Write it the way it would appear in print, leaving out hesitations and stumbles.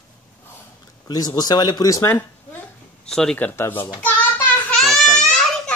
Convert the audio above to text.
Police गुस्से वाले policeman sorry करता है बाबा। करता है।